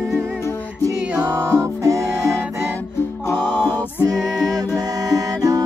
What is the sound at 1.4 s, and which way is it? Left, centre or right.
Music, right.